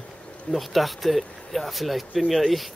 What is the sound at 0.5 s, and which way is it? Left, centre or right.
Speech, centre.